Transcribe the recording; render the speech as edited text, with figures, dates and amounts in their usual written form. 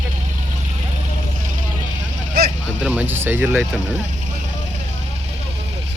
ఇద్దరు మంచి సైజుల్లో అయితే ఉన్నది.